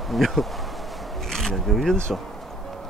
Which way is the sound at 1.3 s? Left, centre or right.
Centre.